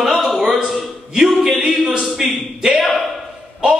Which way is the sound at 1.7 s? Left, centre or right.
Centre.